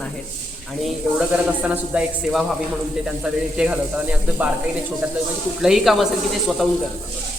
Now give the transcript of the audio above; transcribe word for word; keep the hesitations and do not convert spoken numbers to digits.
आहेत आणि एवढं करत असताना सुद्धा एक सेवा व्हावी म्हणून ते त्यांचा वेळ इथे घालवतात आणि अगदी बारकाईने छोट्यातलं, म्हणजे कुठलंही काम असेल की ते स्वतःहून करतात.